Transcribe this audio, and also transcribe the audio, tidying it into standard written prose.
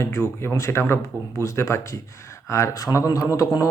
যুগ এবং সেটা আমরা বুঝতে পারছি। আর সনাতন ধর্ম তো কোনো।